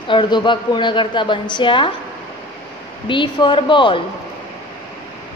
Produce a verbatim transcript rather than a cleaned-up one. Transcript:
અડધો ભાગ પૂર્ણ કરતા બનશે આ બી ફોર બોલ.